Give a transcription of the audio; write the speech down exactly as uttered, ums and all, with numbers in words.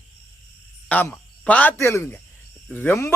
ஆமா, பார்த்து எழுதுங்க. ரொம்ப.